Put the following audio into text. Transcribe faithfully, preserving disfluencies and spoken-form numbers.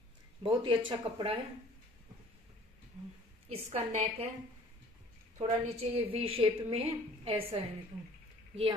बहुत ही अच्छा कपड़ा है। इसका नेक है थोड़ा नीचे, ये वी शेप में है, ऐसा है देखो ये।